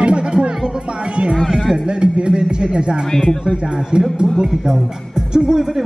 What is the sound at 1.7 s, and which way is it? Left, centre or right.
Speech, right.